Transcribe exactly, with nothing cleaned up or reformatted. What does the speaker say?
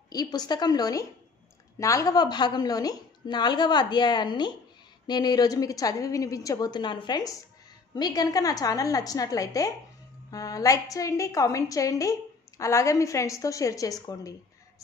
ఈ పుస్తకంలోని నాలుగవ భాగంలోని నాలుగవ అధ్యాయాన్ని నేను ఈరోజు మీకు చదివి వినిపించబోతున్నాను ఫ్రెండ్స్. మీకు కనుక నా ఛానల్ నచ్చినట్లయితే లైక్ చేయండి, కామెంట్ చేయండి, అలాగే మీ ఫ్రెండ్స్తో షేర్ చేసుకోండి.